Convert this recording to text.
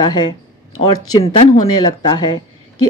है और चिंतन होने लगता है कि।